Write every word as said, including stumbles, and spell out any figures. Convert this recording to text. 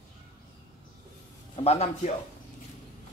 Em bán năm triệu.